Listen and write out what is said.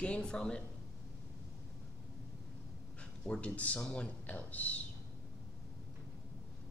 Gain from it? Or did someone else?